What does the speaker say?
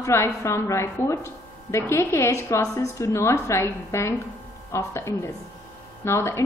Drive from Raikot, the KKH crosses to north right bank of the Indus. Now the